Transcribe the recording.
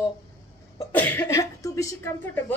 Tu bishi comfortable.